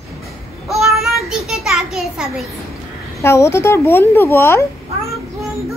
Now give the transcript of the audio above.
ও আমার দিকে তাকিয়ে যাবে। তা ও তো তোর বন্ধু বল। আমার বন্ধু।